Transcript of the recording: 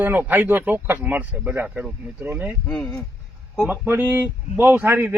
એનો ફાયદો ચોક્કસ મળશે બધા ખેડૂત મિત્રોને. મગફળી બહુ સારી.